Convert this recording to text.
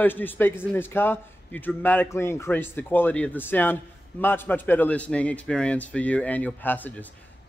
Those new speakers in this car, you dramatically increase the quality of the sound, much, much better listening experience for you and your passengers.